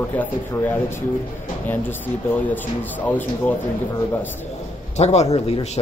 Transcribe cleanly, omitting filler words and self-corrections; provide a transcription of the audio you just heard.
Work ethic, her attitude, and just the ability that she's always going to go out there and give her her best. Talk about her leadership.